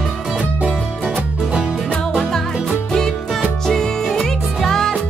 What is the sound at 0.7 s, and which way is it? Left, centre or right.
Music, centre.